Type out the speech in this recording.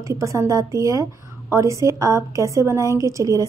ही पसंद आती है। और इसे आप कैसे बनाएंगे, चलिए।